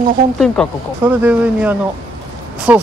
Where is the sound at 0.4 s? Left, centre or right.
Centre.